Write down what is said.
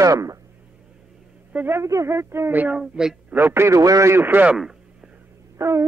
From? Did you ever get hurt during Wait, wait. No, Peter, where are you from? Oh.